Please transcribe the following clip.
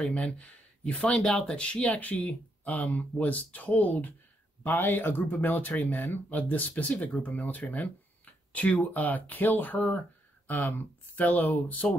Men. You find out that she actually was told by a group of military men, this specific group of military men, to kill her fellow soldiers.